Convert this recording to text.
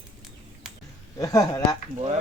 ละ บ่